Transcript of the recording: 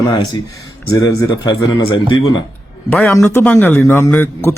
না আইছি, যেটা যেটা প্রাইস জানে না জানতেইব না। ভাই, আপনি তো বাঙালি না, আপনি?